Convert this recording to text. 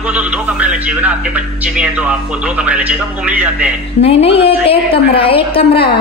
तो दो कमरे में चाहिए ना, आपके बच्चे भी हैं तो आपको दो कमरे में चाहिए, आपको मिल जाते हैं। नहीं नहीं, एक कमरा, एक कमरा।